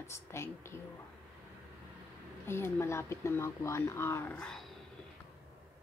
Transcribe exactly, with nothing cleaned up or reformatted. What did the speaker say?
Thank you. Ayan, malapit na mag one hour.